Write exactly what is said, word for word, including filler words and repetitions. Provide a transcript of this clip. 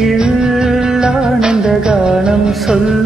ஆனந்த கானம் சொல்.